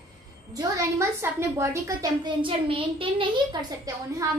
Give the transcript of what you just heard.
जो एनिमल्स अपने बॉडी का टेम्परेचर मेंटेन नहीं कर सकते उन्हें हम